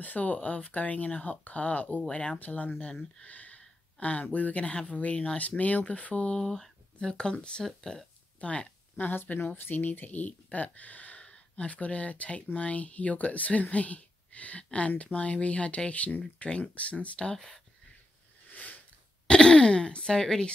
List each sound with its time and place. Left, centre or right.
0.0 s speech: left
6.4 s speech: centre
8.4 s a sound: left
9.0 s speech: left
11.2 s speech: left
16.4 s speech: centre
16.7 s speech: left
18.5 s a sound: left
19.2 s speech: left